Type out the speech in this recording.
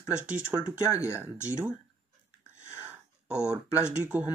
Plus d equal to क्या आ गया, 0, और प्लस डी को हम।